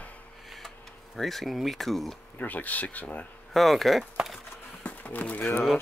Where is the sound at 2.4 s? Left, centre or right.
Left.